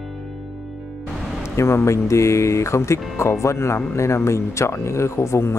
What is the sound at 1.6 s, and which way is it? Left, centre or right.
Speech, left.